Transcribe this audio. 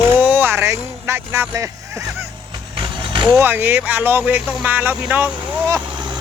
อ้ อาแรงได้ชนะเลย โอ้ อย่างงี้ อาลองเวงต้องมาแล้วพี่น้อง โอ้